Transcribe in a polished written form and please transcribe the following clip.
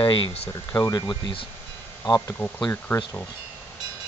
Caves that are coated with these optical clear crystals.